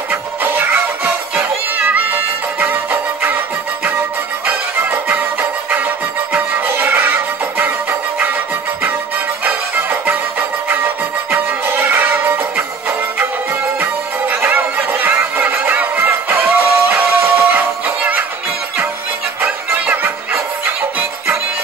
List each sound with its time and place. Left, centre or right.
0.1 s music: right
9.4 s music: right
13.7 s music: right
19.4 s music: right